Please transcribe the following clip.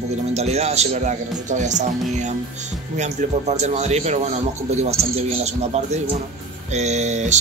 Un poquito de mentalidad, sí es verdad que el resultado ya estaba muy, muy amplio por parte del Madrid, pero bueno, hemos competido bastante bien la segunda parte y bueno,